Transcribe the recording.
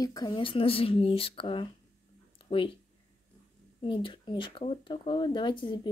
И, конечно же, Мишка. Ой, Мишка вот такого. Давайте заберем.